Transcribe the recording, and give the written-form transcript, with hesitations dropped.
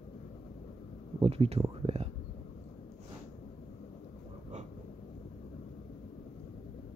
What did we talk about?